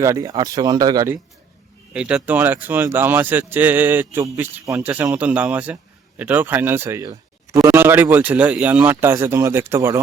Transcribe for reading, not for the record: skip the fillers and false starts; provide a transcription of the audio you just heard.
গাড়ি, 800 ঘন্টার গাড়ি। এইটার তোমার একসময় দাম আছে হচ্ছে 24-50-এর মতন দাম আছে। এটারও ফাইন্যান্স হয়ে যাবে। পুরোনো গাড়ি বলছিল, ইয়ানমারটা আছে, তোমরা দেখতে পারো।